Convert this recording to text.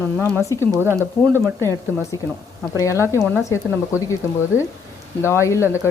மசிக்கும் போது அந்த பூண்டு மட்டும் எடுத்து மசிக்கணும். அப்புறம் எல்லாத்தையும் ஒன்றா சேர்த்து நம்ம கொதிக்க வைக்கும்போது இந்த ஆயில் அந்த.